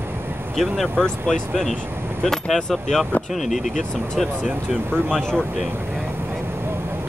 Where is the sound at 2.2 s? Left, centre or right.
Centre.